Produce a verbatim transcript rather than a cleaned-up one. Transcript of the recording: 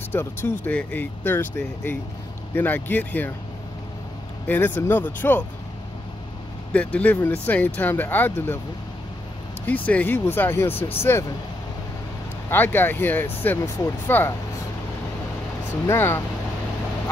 Instead of Tuesday at eight, Thursday at eight. Then I get here, and it's another truck that delivering the same time that I deliver. He said he was out here since seven. I got here at seven forty-five. So now